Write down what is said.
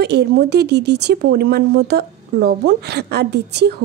এর মধ্যে দিয়ে দিচ্ছি পরিমাণ মতো লবণ আর দিচ্ছি।